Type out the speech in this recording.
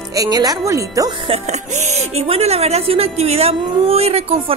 En el arbolito. Y bueno, la verdad ha sido una actividad muy reconfortante.